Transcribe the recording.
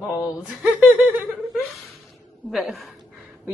Balls. But.